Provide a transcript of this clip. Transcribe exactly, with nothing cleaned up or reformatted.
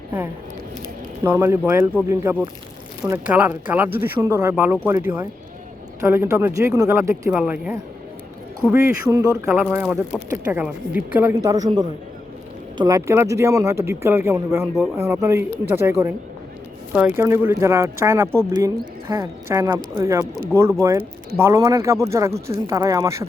হ্যাঁ, নর্মালি ভয়েল পবলিন কাপড় মানে কালার কালার যদি সুন্দর হয়, ভালো কোয়ালিটি হয়, তাহলে কিন্তু আপনার যে কোনো কালার দেখতে ভালো লাগে। হ্যাঁ, খুবই সুন্দর কালার হয় আমাদের প্রত্যেকটা colour. Deep colour কিন্তু আরও সুন্দর হয়। তো লাইট কালার যদি এমন হয় তো ডিপ কালার কেমন হবে এখন এখন আপনারাই যাচাই করেন। তো এই কারণে বলি, যারা চায়না পবলিন, হ্যাঁ, China gold boil ভালো মানের কাপড় যারা খুঁজতেছেন তারাই আমার সাথে।